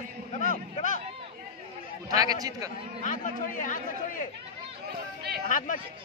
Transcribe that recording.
दबाओ दबाओ, उठा के चित कर। हाथ मत छोड़िए, हाथ मत छोड़िए, हाथ मत।